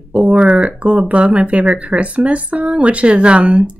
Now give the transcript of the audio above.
Or go above my favorite Christmas song, which is